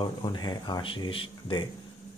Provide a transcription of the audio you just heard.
और उन्हें आशीष दे।